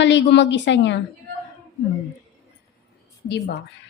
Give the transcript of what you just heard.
Maligo mag-isa niya. Di ba?